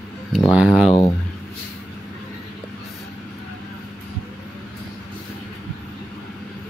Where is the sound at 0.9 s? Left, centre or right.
Centre.